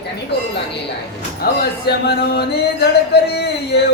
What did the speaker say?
ठिकाणी बोलू लागलेला आहे. अवश्य म्हणून धडकरी.